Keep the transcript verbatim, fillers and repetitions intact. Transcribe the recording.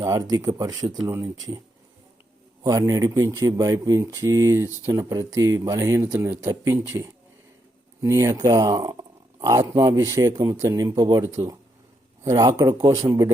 ఆర్థిక పరిస్థితుల నుంచి వారిని విడిపించి, భయపించి ఇస్తున్న ప్రతి బలహీనతను తప్పించి, నీ యొక్క ఆత్మాభిషేకంతో నింపబడుతూ రాకడ కోసం బిడ్డ.